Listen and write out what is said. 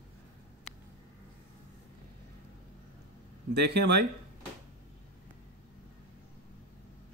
देखें भाई।